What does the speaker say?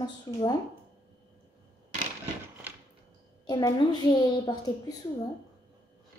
Souvent. Et maintenant, je vais les porter plus souvent.